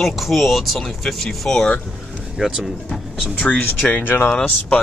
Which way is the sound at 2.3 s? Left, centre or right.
Centre.